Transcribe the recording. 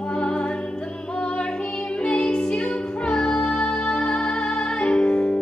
The more he makes you cry.